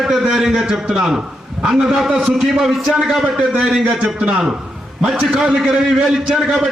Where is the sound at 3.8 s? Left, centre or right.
Right.